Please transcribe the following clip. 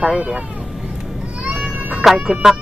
Aéreas. SkyTeam.